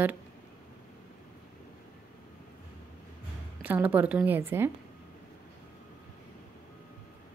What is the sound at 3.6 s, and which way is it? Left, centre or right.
A woman's voice, centre.